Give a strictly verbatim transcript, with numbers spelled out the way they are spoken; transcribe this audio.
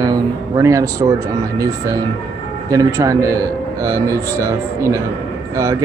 Running out of storage on my new phone. Gonna be trying to uh, move stuff, you know, uh, get